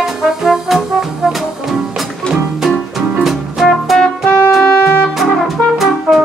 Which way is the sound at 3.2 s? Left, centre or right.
Centre.